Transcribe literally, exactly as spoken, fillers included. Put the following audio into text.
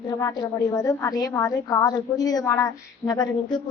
திருமணத்தில் முடிவதும், அதே மாதிரி காதல் புதுவிதமான நபர்களுக்கு.